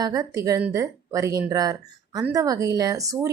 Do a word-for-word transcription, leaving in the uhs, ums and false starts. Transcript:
திகழ்ந்து வருகின்றார். அந்த வகையில் சூரிய.